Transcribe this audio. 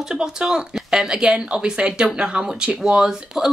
Water bottle. Again, obviously I don't know how much it was. Put a